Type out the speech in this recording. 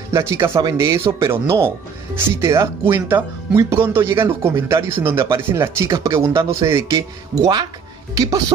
Las chicas saben de eso, pero no. Si te das cuenta, muy pronto llegan los comentarios en donde aparecen las chicas preguntándose de qué, ¿what? ¿Qué pasó?